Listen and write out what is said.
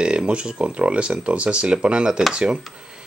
Muchos controles, entonces si le ponen atención.